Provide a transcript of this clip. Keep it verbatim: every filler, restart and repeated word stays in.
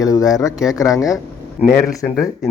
எழுபதாயிரரூவா கேட்குறாங்க. நேரில் சென்று.